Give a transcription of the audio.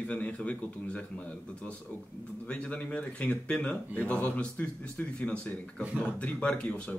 En ingewikkeld toen, zeg maar. Dat was ook, dat weet je dan niet meer? Ik ging het pinnen. Ja. Dat was mijn studiefinanciering. Ik had nog 3 barkie of zo.